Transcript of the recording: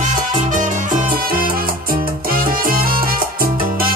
(no speech)